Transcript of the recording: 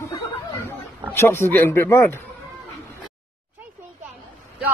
Chops is getting a bit mad. Chase me again.